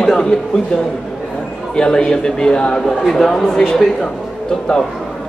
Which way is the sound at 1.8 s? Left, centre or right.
Centre.